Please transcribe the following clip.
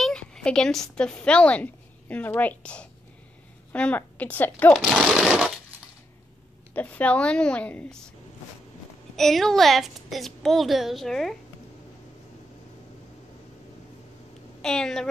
Against the Felon in the right. On your mark, get set, go. The Felon wins. In the left is Bulldozer. And the